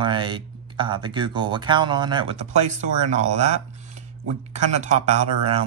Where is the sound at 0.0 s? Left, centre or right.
Centre.